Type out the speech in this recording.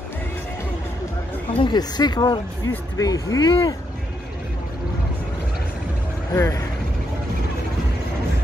I think a Sigma used to be here. Yeah.